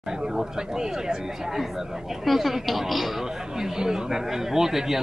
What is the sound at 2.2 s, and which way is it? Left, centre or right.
Speech, centre.